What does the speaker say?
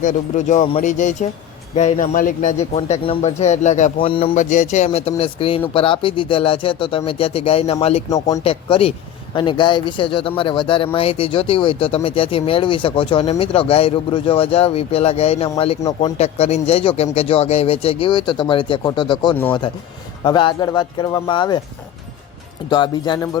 કે રૂબરૂ જોવા મળી જાય છે. ગાયના માલિકના જે કોન્ટેક નંબર છે, એટલે કે ફોન નંબર જે છે, અમે તમને સ્ક્રીન ઉપર આપી દીધેલા છે, તો તમે ત્યાંથી ગાયના માલિકનો કોન્ટેક કરી અને ગાય વિશે જો તમારે વધારે માહિતી જોતી હોય તો તમે ત્યાંથી મેળવી શકો છો. અને મિત્રો, ગાય રૂબરૂ જોવા જાવ એ પહેલાં ગાયના માલિકનો કોન્ટેક કરીને જજો, કેમ કે જો આ ગાય વેચાઈ ગઈ હોય તો તમારે ત્યાં ખોટો ધક્કો ન થાય. હવે આગળ વાત કરવામાં આવે તો આ બીજા નંબર.